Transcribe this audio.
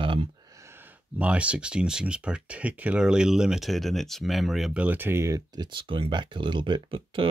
My 16 seems particularly limited in its memory ability. It's going back a little bit, but